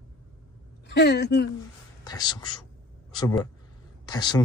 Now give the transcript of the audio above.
太生疏，是不是？太生。